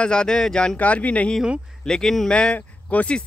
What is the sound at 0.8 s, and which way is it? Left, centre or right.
Speech, left.